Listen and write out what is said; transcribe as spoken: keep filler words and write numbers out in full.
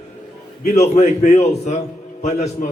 Bir lokma ekmeği olsa paylaşmak.